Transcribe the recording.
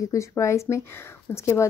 कुछ प्राइस में। उसके बाद।